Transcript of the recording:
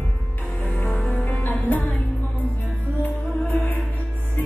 I'm lying on the floor.